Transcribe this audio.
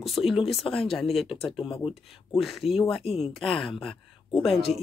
So ilungiswa kanjani ke, Dr Duma, ukuthi kudliwa izinkamba kuba nje?